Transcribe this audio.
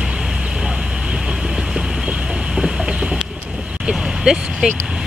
It's this big.